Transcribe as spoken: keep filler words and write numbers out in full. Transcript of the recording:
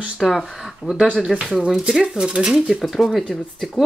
Что вот даже для своего интереса вот возьмите и потрогайте вот стекло.